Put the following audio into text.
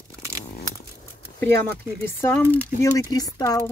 Прямо к небесам белый кристалл.